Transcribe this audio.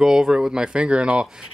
Go over it with my finger and I'll